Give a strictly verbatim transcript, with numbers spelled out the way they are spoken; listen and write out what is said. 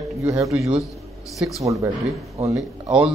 You have to use six volt battery only. All.